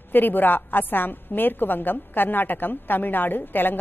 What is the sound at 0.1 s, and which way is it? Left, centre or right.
A woman's voice, left.